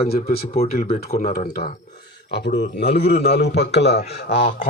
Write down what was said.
అని చెప్పేసి పోటీలు పెట్టుకున్నారంట. అప్పుడు నలుగురు నాలుగు పక్కల ఆ.